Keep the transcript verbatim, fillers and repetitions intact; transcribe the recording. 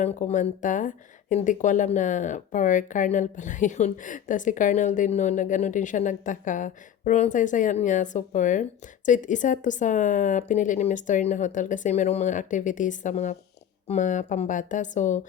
Kumanta. Hindi ko alam na for Carnal pala yun. Tapos si Carnal din no, nag-ano din siya, nagtaka. Pero ang saya-saya niya, super. So it, isa to sa pinili ni Mister na hotel kasi merong mga activities sa mga mga pambata. So,